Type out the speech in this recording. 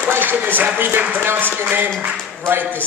Question is, have we been pronouncing your name right this